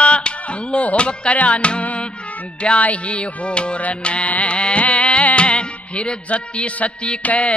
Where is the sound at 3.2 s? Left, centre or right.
Left.